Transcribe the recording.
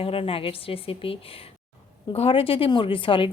হলো nuggets recipe. ঘরে যদি মুরগির সলিড